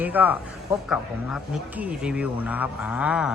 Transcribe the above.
นี้ก็พบกับผมครับนิกกี้รีวิวนะครับ